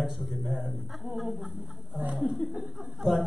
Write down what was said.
Ex will get mad at me. But